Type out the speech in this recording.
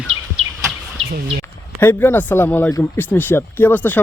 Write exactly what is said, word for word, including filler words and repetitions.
হেই bran, আসসালামু আলাইকুম, it's me Shihab. কি অবস্থা?